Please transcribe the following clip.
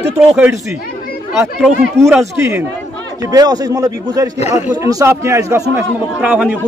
تہِ ترٛووُکھ أڑسٕے، اَتھ ترٛووُکھ نہٕ پوٗرٕ حظ کِہیٖنۍ۔ کہِ بیٚیہِ اوس اَسہِ مطلب یہِ گُزٲرِش کہِ اَتھ گوٚژھ اِنصاف کینٛہہ اَسہِ گژھُن، اَسہِ مطلب ترٛاوہَن یہِ۔